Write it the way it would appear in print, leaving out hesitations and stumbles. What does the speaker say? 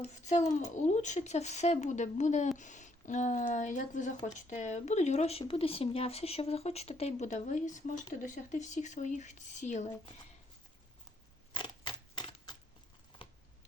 В цілому улучшится, все буде, як ви захочете. Будуть гроші, буде сім'я, все, що ви захочете, те й буде. Ви зможете досягти всіх своїх цілей.